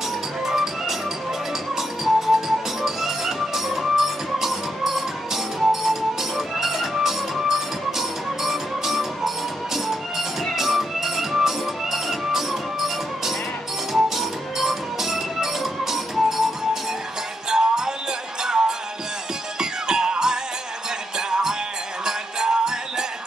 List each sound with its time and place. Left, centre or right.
0.5 s music: centre
10.5 s music: centre
17.5 s music: centre